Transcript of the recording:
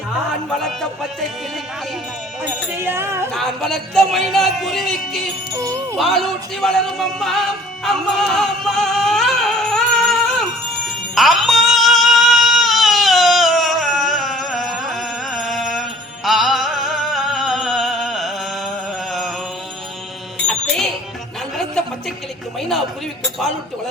நான் வளர்த்த பச்சை கிளிக்கு, நான் வளர்த்த மைனா குருவிக்கு பாலூட்டி வளரும் அம்மா, அம்மா, அம்மா. அம்மா. ஆ. அத்தே, நான் வளர்த்த பச்சை கிளிக்கு மைனா குருவிக்கு பாலூட்டி வளரும்.